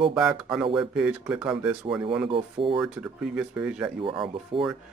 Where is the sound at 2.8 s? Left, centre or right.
Centre.